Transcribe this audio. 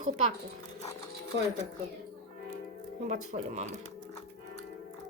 Chłopaków. Twoje tak to. Chyba twoją mamę.